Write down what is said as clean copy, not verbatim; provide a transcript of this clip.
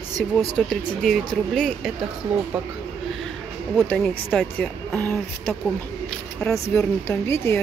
Всего 139 рублей. Это хлопок. Вот они, кстати, в таком развернутом виде. Я